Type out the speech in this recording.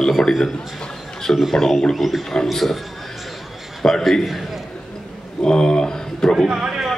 நல்ல மனிதன். ஸோ இந்த படம் உங்களுக்கும் ஹிட் ஆகணும் சார். பாட்டி பிரபு.